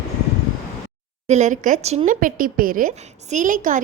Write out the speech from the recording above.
இதில் இருக்க சின்ன பெட்டி பேர் சீலைக்காரி.